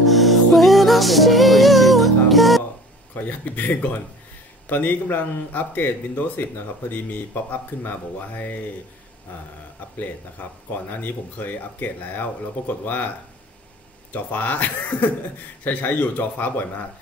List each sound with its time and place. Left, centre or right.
0.0 s music: centre
3.2 s speech: left
10.7 s speech: left
14.1 s speech: left